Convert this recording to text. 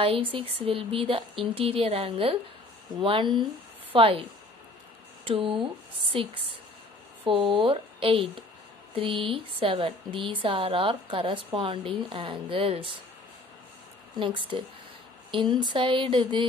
5, 6 will be the interior angle. 1, 5, 2, 6, 4, 8, 3, 7. These are our corresponding angles. Next, inside the